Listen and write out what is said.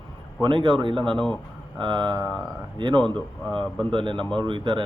ಕೊನೆಗೆ ಅವರು ಇಲ್ಲ, ನಾನು ಏನೋ ಒಂದು ಬಂದು ಅಲ್ಲಿ ನಮ್ಮವರು ಇದ್ದಾರೆ.